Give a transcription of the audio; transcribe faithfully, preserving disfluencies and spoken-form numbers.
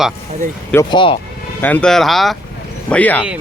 यो फॉ, नंतर हा भैया.